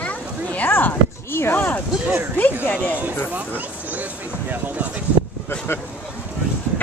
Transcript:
Yeah, Geo. Yeah, look how big that is. Yeah, hold on.